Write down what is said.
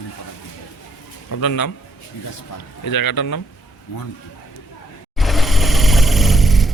করার জন্য। আপনার নাম? বিকাশ পাল। এই জায়গাটার নাম? মোহনপুর।